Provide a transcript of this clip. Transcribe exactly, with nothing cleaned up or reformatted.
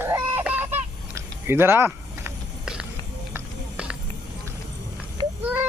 इधर आ।